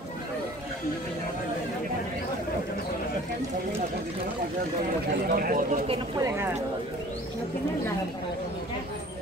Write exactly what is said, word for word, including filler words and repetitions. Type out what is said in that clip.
Que no puede nada. No tiene nada para.